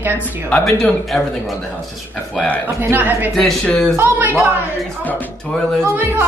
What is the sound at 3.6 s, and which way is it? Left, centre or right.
Speech, centre.